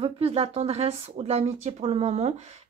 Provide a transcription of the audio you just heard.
Veux plus de la tendresse ou de l'amitié pour le moment.